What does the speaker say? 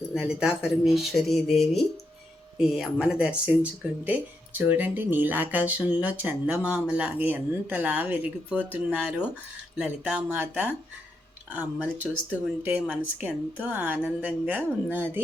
లలితా పరమేశ్వరి దేవి. ఈ అమ్మను దర్శించుకుంటే చూడండి, నీలాకాశంలో చందమామలాగా ఎంతలా వెలిగిపోతున్నారో లలితామాత. అమ్మను చూస్తూ ఉంటే మనసుకి ఎంతో ఆనందంగా ఉన్నది.